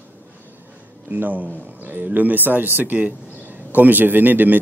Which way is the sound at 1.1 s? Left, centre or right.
Right.